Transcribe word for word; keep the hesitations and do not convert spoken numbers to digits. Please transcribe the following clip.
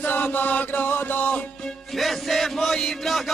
Sama grada, sve se mojim draga.